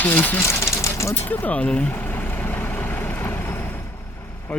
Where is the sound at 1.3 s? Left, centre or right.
Left.